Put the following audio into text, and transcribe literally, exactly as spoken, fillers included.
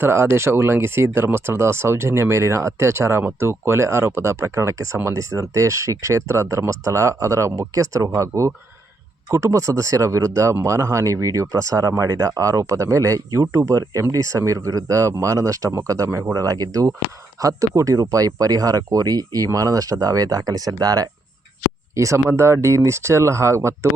ಆದೇಶ ಉಲ್ಲಂಘಿಸಿ ಧರ್ಮಸ್ಥಳದ ಸೌಜನ್ಯ ಮೇಲಿನ ಅತ್ಯಾಚಾರ ಮತ್ತು ಕೊಲೆ ಆರೋಪದ ಪ್ರಕರಣಕ್ಕೆ ಸಂಬಂಧಿಸಿದಂತೆ ಶ್ರೀ ಕ್ಷೇತ್ರ ಧರ್ಮಸ್ಥಳ, ಅದರ ಮುಖ್ಯಸ್ಥರು ಹಾಗೂ ಕುಟುಂಬ ಸದಸ್ಯರ ವಿರುದ್ಧ ಮಾನಹಾನಿ ವಿಡಿಯೋ ಪ್ರಸಾರ ಮಾಡಿದ ಆರೋಪದ ಮೇಲೆ ಯೂಟ್ಯೂಬರ್ ಎಂಡಿ ಸಮೀರ್ ವಿರುದ್ಧ ಮಾನನಷ್ಟ ಮೊಕದ್ದಮೆ ಹೂಡಲಾಗಿದ್ದು, ಹತ್ತು ಕೋಟಿ ರೂಪಾಯಿ ಪರಿಹಾರ ಕೋರಿ ಈ ಮಾನನಷ್ಟ ದಾವೆ ದಾಖಲಿಸಿದ್ದಾರೆ. ಈ ಸಂಬಂಧ ಡಿ ನಿಶ್ಚಲ್ ಮತ್ತು.